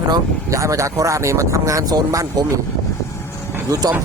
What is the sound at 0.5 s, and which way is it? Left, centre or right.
Speech, right.